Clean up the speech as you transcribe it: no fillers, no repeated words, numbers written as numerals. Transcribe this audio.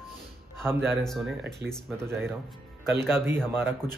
हम जा रहे हैं सोने, एटलीस्ट मैं तो जा ही रहा हूँ। कल का भी हमारा कुछ।